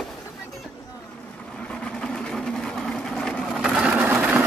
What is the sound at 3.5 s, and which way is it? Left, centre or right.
Wood, centre.